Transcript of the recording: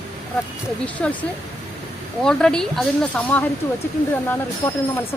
Visuals already അതിൽ നിന്ന് സമാഹരിച്ചു വെച്ചിട്ടുണ്ട് എന്നാണ് റിപ്പോർട്ടിൽ നിന്ന് മനസ്സിലാക്കുന്നത്.